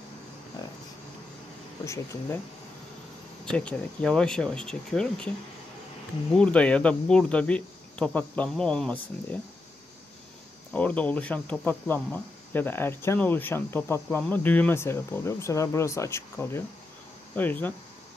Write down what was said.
Evet. Bu şekilde çekerek yavaş yavaş çekiyorum ki burada ya da burada bir topaklanma olmasın diye. Orada oluşan topaklanma ya da erken oluşan topaklanma düğüme sebep oluyor. Bu sefer burası açık kalıyor. O yüzden.